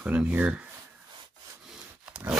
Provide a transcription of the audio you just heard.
Put in here. I